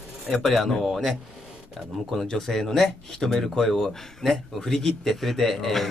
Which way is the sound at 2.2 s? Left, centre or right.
Centre.